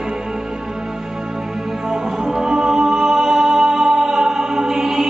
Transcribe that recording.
Non.